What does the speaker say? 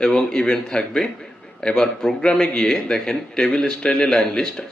এবং ইভেন্ট থাকবে। এবার প্রোগ্রামে গিয়ে দেখেন টেবিল স্টাইলে লাইন লিস্ট।